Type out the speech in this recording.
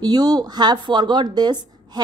You have forgot this.